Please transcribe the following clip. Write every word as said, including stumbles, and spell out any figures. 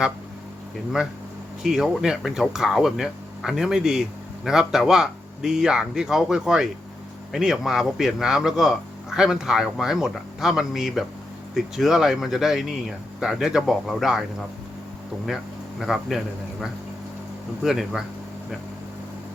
ครับ เห็นไหมขี้เขาเนี่ยเป็นขาวๆแบบเนี้ย อันเนี้ยไม่ดีนะครับ แต่ว่าดีอย่างที่เขาค่อยๆไอ้นี่ออกมาพอเปลี่ยนน้ำแล้วก็ให้มันถ่ายออกมาให้หมดอะถ้ามันมีแบบติดเชื้ออะไรมันจะได้ไอ้นี่ไงแต่อันเนี้ยจะบอกเราได้นะครับ ตรงเนี้ยนะครับเนี่ยเนี่ยเห็นไหม เพื่อนๆเห็นไหมเนี่ย